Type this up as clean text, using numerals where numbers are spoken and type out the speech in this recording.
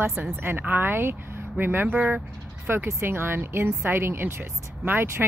Lessons, and I remember focusing on inciting interest. My